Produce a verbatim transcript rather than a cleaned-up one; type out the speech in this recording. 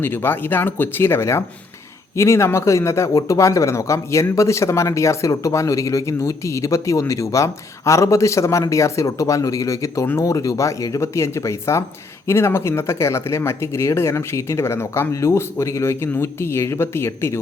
രൂപ. ഇതാണ് കൊച്ചിയിലെ വില. ഇനി നമുക്ക് ഇന്നത്തെ ഒട്ടുപാലിന്റെ വില നോക്കാം. എൺപത് ശതമാനം ഡി ആർ സിയിൽ ഒട്ടുപാലിന് ഒരു കിലോയ്ക്ക് നൂറ്റി ഇരുപത്തി ഒന്ന് രൂപ. അറുപത് ശതമാനം ഡി ആർ സിയിൽ ഒട്ടുപാലിന് ഒരു കിലോയ്ക്ക് തൊണ്ണൂറ് രൂപ എഴുപത്തിയഞ്ച് പൈസ. ഇനി നമുക്ക് ഇന്നത്തെ കേരളത്തിലെ മറ്റ് ഗ്രേഡ് ഇനം ഷീറ്റിന്റെ വില നോക്കാം. ലൂസ് ഒരു കിലോയ്ക്ക് നൂറ്റി എഴുപത്തി എട്ട് രൂപ.